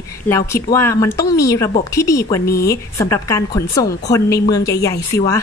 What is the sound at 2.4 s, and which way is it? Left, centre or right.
Speech, left.